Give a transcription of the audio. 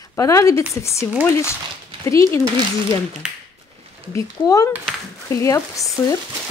Понадобится всего лишь 3 ингредиента. Бекон, хлеб, сыр.